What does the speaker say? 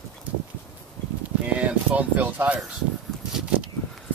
And foam fill tires.